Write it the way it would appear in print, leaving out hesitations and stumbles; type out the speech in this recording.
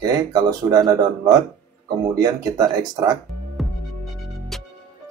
Oke, kalau sudah Anda download, kemudian kita ekstrak.